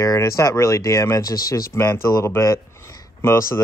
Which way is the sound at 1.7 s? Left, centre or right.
Left.